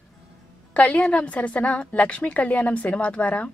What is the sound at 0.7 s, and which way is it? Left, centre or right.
A woman's voice, centre.